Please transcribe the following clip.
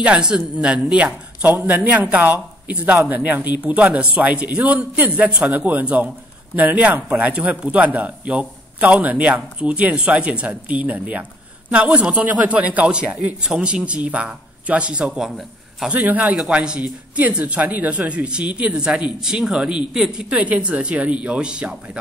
然是能量从能量高一直到能量低，不断的衰减。也就是说，电子在传的过程中，能量本来就会不断的由高能量逐渐衰减成低能量。那为什么中间会突然间高起来？因为重新激发就要吸收光能。好，所以你会看到一个关系，电子传递的顺序，其电子载体亲和力对电子的亲和力由小排到。